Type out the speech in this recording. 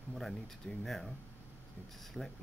And what I need to do now is I need to select